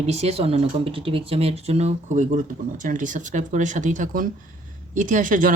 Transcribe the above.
BCS, অন্যান্য competitive এক্সামের জন্য খুবই গুরুত্বপূর্ণ। চ্যানেলটি সাবস্ক্রাইব করে সাথেই থাকুন। ইতিহাসের জনক।